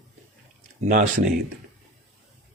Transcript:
నా స్నేహితుడు.